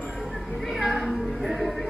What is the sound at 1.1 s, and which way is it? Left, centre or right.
Music, centre.